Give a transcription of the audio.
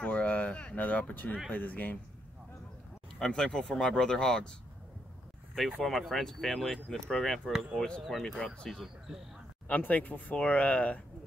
For another opportunity to play this game. I'm thankful for my brother Hogs. Thankful for my friends and family in this program for always supporting me throughout the season. I'm thankful for